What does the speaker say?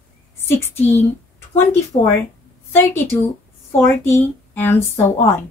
16, 24, 32, 40, and so on.